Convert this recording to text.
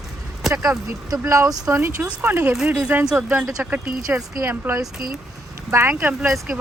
చక్కగా విత్ బ్లౌజ్తోని చూసుకోండి. Heavy designs వద్దు అంటే చక్కగా టీచర్స్కి, ఎంప్లాయీస్కి, బ్యాంక్ ఎంప్లాయీస్కి.